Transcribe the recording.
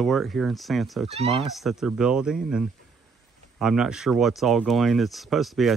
We're here in Santo Tomas that they're building, and I'm not sure what's all going. It's supposed to be, I